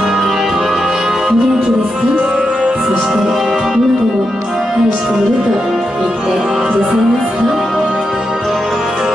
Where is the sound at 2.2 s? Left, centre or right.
Right.